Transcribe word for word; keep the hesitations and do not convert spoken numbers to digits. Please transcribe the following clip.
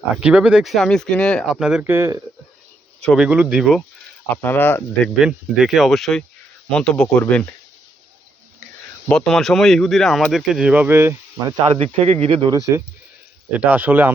আর কীভাবে দেখছি আমি স্ক্রিনে আপনাদেরকে ছবিগুলো দিব, আপনারা দেখবেন, দেখে অবশ্যই মন্তব্য করবেন। বর্তমান সময়ে ইহুদিরা আমাদেরকে যেভাবে মানে চারদিক থেকে ঘিরে ধরেছে, এটা আসলে।